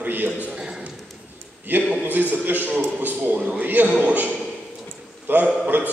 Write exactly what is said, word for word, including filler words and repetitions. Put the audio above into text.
Підприємство. Є пропозиція те, що висловлювали. Є гроші. Так, працює.